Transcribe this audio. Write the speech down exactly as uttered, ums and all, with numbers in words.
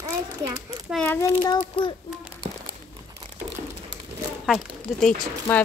Astea. Mai avem două cu... Hai, du-te aici. Mai